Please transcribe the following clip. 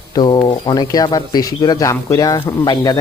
তো অনেকে আবার বেশি করে জাম করে বাইন্দা।